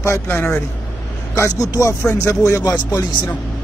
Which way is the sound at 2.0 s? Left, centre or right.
Left.